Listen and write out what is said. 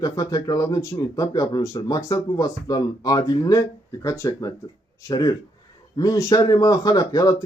Defa tekrarladığı için itnab yapılmıştır. Maksat bu vasıfların adiline dikkat çekmektir. Şerir. Min şerri ma halak.